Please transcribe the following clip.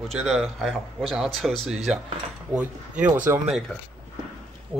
我觉得还好，我想要测试一下，因为我是用 Mac。我。